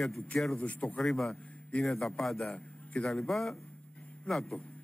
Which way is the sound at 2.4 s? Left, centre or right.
Left.